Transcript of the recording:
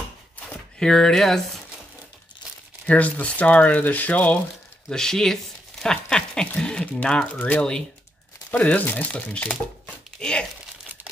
Here it is. Here's the star of the show, the sheath. Not really, but it is a nice looking sheath. Yeah.